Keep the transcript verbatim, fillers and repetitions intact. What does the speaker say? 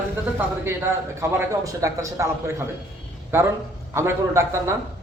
তাদেরকে এটা খাবার আগে অবশ্যই ডাক্তারের সাথে আলাপ করে খাবেন, কারণ আমরা কোনো ডাক্তার না।